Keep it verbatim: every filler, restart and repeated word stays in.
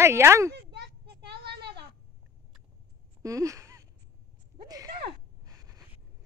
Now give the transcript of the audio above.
Sayang. Hmm. Dali na.